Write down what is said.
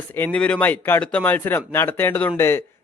എന്നിവരുമായി കടുത്ത മത്സരം നടത്തേണ്ടതുണ്ട്.